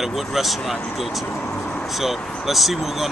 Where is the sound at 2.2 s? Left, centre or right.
Left.